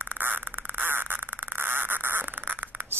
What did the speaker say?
(no speech)